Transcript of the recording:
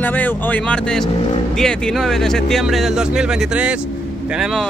Bernabéu, hoy martes 19 de septiembre del 2023. Tenemos